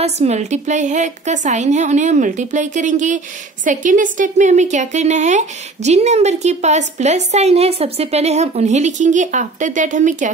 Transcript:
Multiply है का sign है उन्हें हम मल्टीप्लाई करेंगे। सेकेंड स्टेप में हमें क्या करना है, जिन नंबर के पास प्लस साइन है सबसे पहले हम उन्हें लिखेंगे। आफ्टर that हमें क्या